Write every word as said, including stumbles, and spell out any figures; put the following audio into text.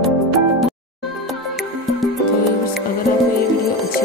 तो व्यूअर्स, अगर आपको ये वीडियो अच्छी।